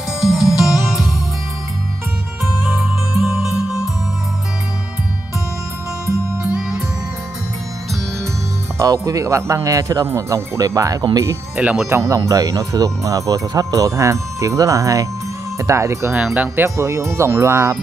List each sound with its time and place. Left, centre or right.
0.2 s music: centre
3.3 s music: centre
8.7 s speech: right
11.6 s speech: right
11.9 s speech: right